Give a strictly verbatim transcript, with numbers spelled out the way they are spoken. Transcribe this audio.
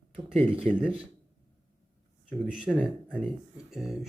Çok tehlikelidir. Çünkü düşünsene hani e,